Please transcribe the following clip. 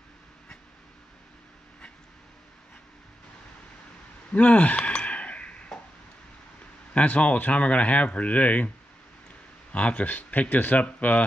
That's all the time I'm going to have for today. I'll have to pick this up